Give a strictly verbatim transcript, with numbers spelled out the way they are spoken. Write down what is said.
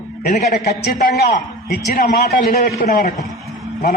ఎందుకంటే ఖచ్చితంగా ఇచ్చిన మాట నిలబెట్టుకునే వరకు. మన.